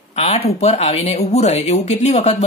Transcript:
8 ઉપર આવીને ઊભું રહે એવું કેટલી વખત?